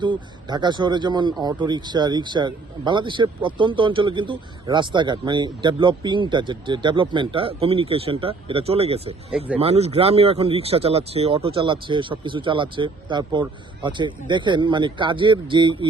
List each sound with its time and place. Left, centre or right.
0.0 s speech: centre